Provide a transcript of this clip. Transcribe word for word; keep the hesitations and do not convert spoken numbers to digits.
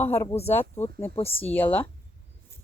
Гарбуза тут не посіяла.